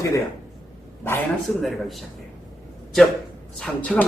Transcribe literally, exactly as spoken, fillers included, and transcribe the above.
돼요? 마이너스로 내려가기 시작해요. 즉 상처가.